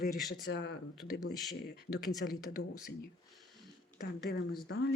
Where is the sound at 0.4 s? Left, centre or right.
Left.